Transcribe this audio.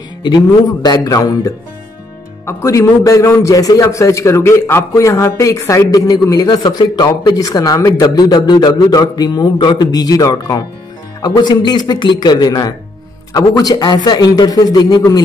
Remove background. आपको remove background जैसे ही आप सर्च करोगे आपको यहाँ पे एक साइट देखने को मिलेगा सबसे टॉप पे, जिसका नाम है www.remove.bg.com। आपको सिंपली इस पे क्लिक कर देना है। आपको कुछ ऐसा इंटरफेस देखने को मिलेगा।